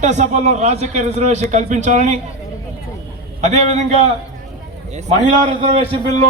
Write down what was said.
చట్టసభలో రాజకీయ రిజర్వేషన్ కల్పించాలని, అదేవిధంగా మహిళా రిజర్వేషన్ బిల్లు.